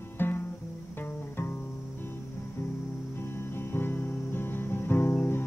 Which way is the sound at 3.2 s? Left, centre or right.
Left.